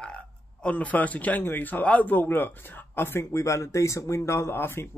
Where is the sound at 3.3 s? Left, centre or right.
Left.